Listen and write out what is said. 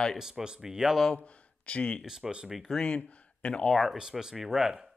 I is supposed to be yellow, G is supposed to be green, and R is supposed to be red.